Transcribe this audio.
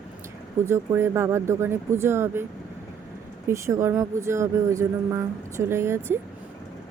পুজো করে বাবার দোকানে পুজো হবে, বিশ্বকর্মা পুজো হবে, ওই জন্য মা চলে গেছে।